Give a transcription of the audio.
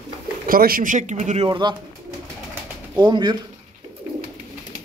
Kara şimşek gibi duruyor orada. 11.